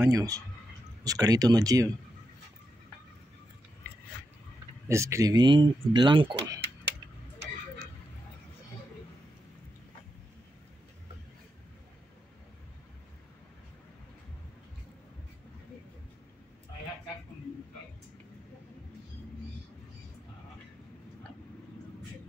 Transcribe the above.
Años. Oscarito Nayib. Escribí blanco.